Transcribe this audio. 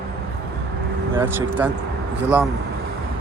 Gerçekten yılan.